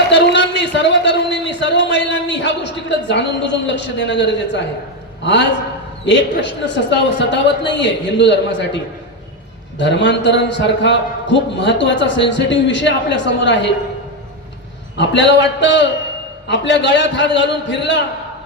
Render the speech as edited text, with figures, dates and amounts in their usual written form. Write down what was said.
तरुणांनी, सर्व तरुणींनी, सर्व महिलांनी ह्या गोष्टीकडे जाणून बुजून लक्ष देणं गरजेचं आहे. आज एक प्रश्न सतावत नाहीये हिंदू धर्मासाठी. धर्मांतरण सारखा खूप महत्वाचा सेन्सिटिव्ह विषय आपल्या समोर आहे. आपल्याला वाटतं आपल्या गळ्यात हात घालून फिरला.